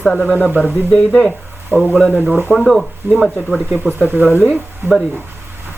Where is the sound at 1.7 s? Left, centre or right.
Right.